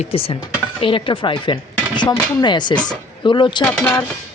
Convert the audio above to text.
দেখতেছেন এর একটা ফ্রাই প্যান, সম্পূর্ণ এসএস। এগুলো হচ্ছে আপনার।